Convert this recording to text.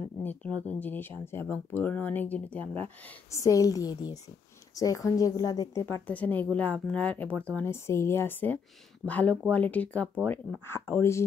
নিত্য নতুন জিনিস আনছে এবং পুরনো অনেক জিনিস আমরা সেল দিয়ে দিয়েছি। সো এখন যেগুলা দেখতে পারতেছেন এগুলো আপনার বর্তমানে সেলে আছে, ভালো কোয়ালিটির কাপড়, অরিজিনাল।